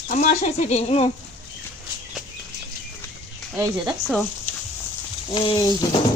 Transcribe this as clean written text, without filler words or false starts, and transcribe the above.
আম্মু আসো সেটি ইমু। এই যে দেখছো, এই যে।